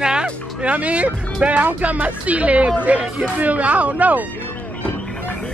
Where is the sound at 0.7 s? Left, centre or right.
Right.